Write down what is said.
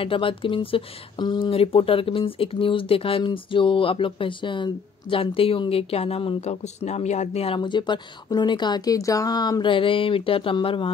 हैदराबाद के means reporter के means एक न्यूज़ देखा है, मीन्स जो आप लोग पहचान जानते ही होंगे, क्या नाम उनका, कुछ नाम याद नहीं आ रहा मुझे, पर उन्होंने कहा कि जहाँ हम रह रहे हैं मीटर नंबर वहाँ।